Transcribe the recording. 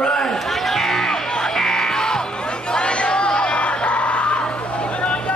Right.